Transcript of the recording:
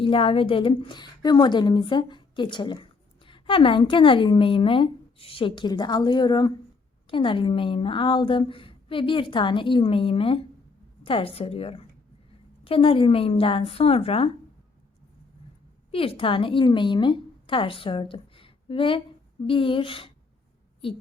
İlave edelim ve modelimize geçelim. Hemen kenar ilmeğimi şu şekilde alıyorum. Kenar ilmeğimi aldım ve bir tane ilmeğimi ters örüyorum. Kenar ilmeğimden sonra bir tane ilmeğimi ters ördüm ve 1,